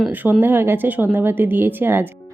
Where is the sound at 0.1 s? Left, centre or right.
Right.